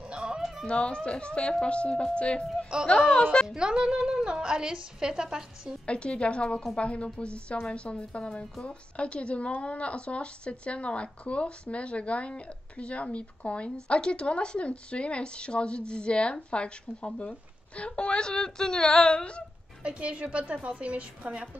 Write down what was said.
Non. Non, Steph, Steph, moi je suis partir. Oh, Non, oh. Non, non, non, non, non. Alice, fais ta partie. Ok, puis après on va comparer nos positions, même si on n'est pas dans la même course. Ok, tout le monde, en ce moment je suis septième dans ma course, mais je gagne plusieurs Meep Coins. Ok, tout le monde essaie de me tuer, même si je suis rendue 10e, fait que je comprends pas. Ouais, j'ai le petit nuage. Ok, je veux pas t'offenser, mais je suis première.